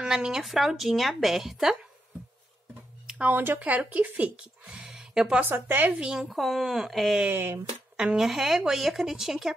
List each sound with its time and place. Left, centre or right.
0.0 s speech: centre
3.3 s speech: right
3.5 s speech: right
4.7 s a sound: centre
5.4 s speech: right
6.0 s speech: centre
6.3 s speech: centre
7.3 s speech: right
8.0 s speech: centre